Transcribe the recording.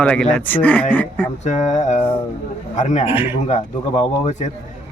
लागेल आज. आहे आमचं हरण्या आणि भुंगा दोघं भाऊभाऊच आहेत.